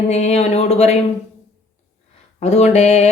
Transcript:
നീ അവനോട് പറയും. അതുകൊണ്ട്.